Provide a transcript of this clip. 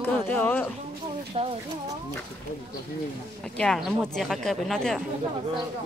Cơ thế ơi. Chàng nó một chiếc cái cơ bên nó thế.